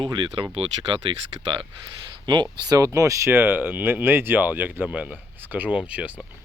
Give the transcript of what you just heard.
Круглі, і треба було чекати їх з Китаю. Ну, все одно ще не ідеал, як для мене, скажу вам чесно.